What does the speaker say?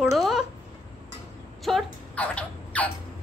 छोड़ो, छोड़।